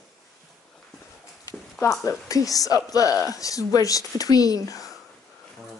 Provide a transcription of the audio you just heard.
That little piece up there, she's wedged between.